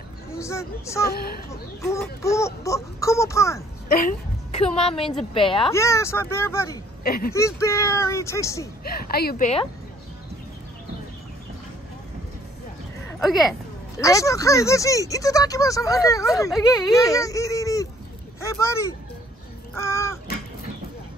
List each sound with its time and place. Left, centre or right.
0.3 s speech: centre
1.0 s speech: left
1.8 s speech: centre
3.9 s a woman's voice: left; by 6.8 s centre
7.0 s speech: left
7.3 s speech: centre
8.8 s a woman's voice: left
13.2 s speech: centre
13.9 s speech: centre
19.8 s crow: centre